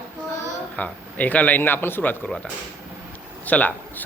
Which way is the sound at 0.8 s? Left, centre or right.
Left.